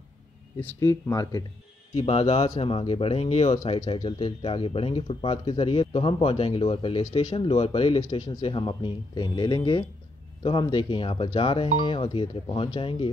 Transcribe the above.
Street market. इसी बाज़ार से हम आगे बढ़ेंगे और साइड साइड चलते चलते आगे बढ़ेंगे फुटपाथ के ज़रिए, तो हम पहुंच जाएंगे lower Parel station. Lower Parel station से हम अपनी ट्रेन ले लेंगे। तो हम देखिए यहाँ पर जा रहे हैं और धीरे धीरे पहुँच जाएंगे।